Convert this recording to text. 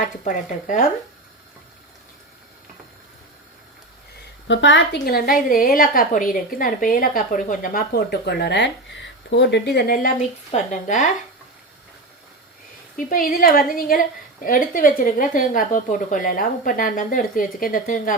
காய்ச்சி படட்டுக்கு. இப்போ பார்த்தீங்கன்னா இதில் ஏலக்காய் பொடி இருக்குது. நான் இப்போ ஏலக்காய் பொடி கொஞ்சமாக போட்டுக்கொள்ளுறேன். போட்டுட்டு இதை நல்லா மிக்ஸ் பண்ணுங்க. இப்போ இதில் வந்து நீங்கள் எடுத்து வச்சிருக்கிற தேங்காய் பூ போட்டுக்கொள்ளலாம். இப்போ நான் வந்து எடுத்து வச்சுக்க இந்த தேங்காய்.